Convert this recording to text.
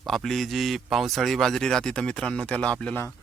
आपली जी पावसाळी बाजरी राहते तर मित्रांनो, त्याला आपल्याला.